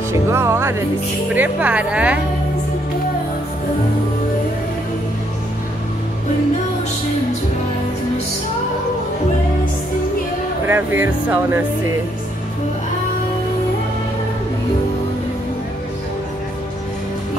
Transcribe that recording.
Chegou a hora de se preparar. Para ver o sol nascer.